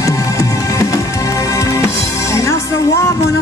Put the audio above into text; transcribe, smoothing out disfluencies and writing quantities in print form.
Il nostro uomo, il